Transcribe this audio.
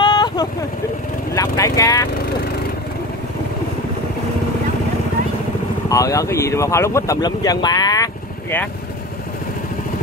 Lộc đại ca. Trời ơi, cái gì mà phao lúc mít tùm lum hết trơn ba. Kìa.